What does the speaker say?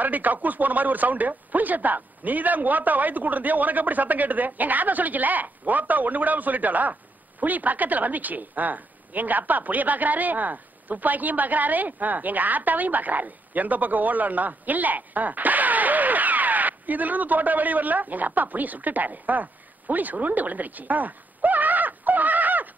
கரடி கக்கூஸ் போன மாதிரி ஒரு சவுண்ட். புலி சத்தம். நீ தான் கோத்தா வயித்து கூட்டு இருந்தியே, உனக்கு எப்படி சத்தம் கேட்டது? எங்க ஆத்தா சொல்லிச்சுல. கோத்தா ஒண்ணு விடாம சொல்லிட்டாளா? புலி பக்கத்துல வந்துச்சு. எங்க அப்பா புளிய பாக்குறாரு, துப்பாக்கியும் பாக்குறாரு, எங்க ஆத்தாவையும் பாக்குறாரு. எந்த பக்கம் ஓடலாம்னா? இல்ல, இதுல இருந்து தோட்டா வெளிய வரல. எங்க அப்பா புலி சுட்டுட்டாரு. புலி சுருண்டு விழுந்துருச்சு.